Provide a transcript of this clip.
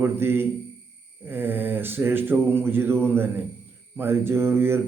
പ്രവൃത്തി ശ്രേഷ്ഠവും ഉചിതവും തന്നെ. മരിച്ചവർ.